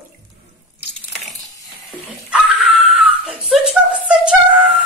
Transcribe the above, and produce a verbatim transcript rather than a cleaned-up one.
Aa, su çok sıcak.